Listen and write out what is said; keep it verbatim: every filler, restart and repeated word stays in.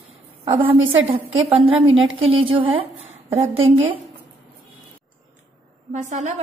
अब हम इसे ढक के पंद्रह मिनट के लिए जो है रख देंगे। मसाला।